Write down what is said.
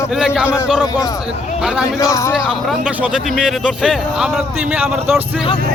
এলাকা আমার ধরো করছে আর আমি ধরছি, আমরা তোমরা স্বজাতি মেয়েরে ধরছে? হ্যাঁ, আমরা টিমে আমরা ধরছি।